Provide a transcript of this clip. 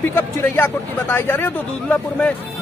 Pickup Chiraiyakot की बताई जा रही है। तो दुल्लापुर में